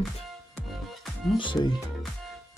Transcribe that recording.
Não sei.